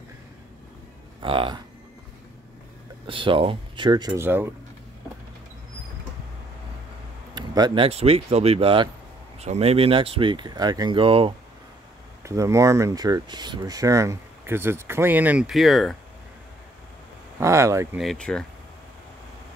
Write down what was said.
So, church was out. But next week they'll be back. So maybe next week I can go to the Mormon church with Sharon, because it's clean and pure. I like nature.